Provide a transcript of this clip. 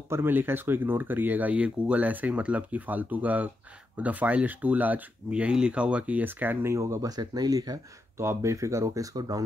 ऊपर में लिखा है, इसको इग्नोर करिएगा, ये गूगल ऐसे ही मतलब कि फालतू का, the file is too large, यही लिखा हुआ कि ये स्कैन नहीं होगा, बस इतना ही लिखा है। तो आप बेफिक्र होकर इसको डाउनलोड।